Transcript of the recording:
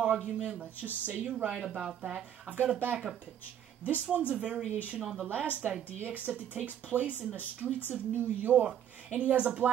Argument, let's just say you're right about that. I've got a backup pitch. This one's a variation on the last idea, except it takes place in the streets of New York, and he has a black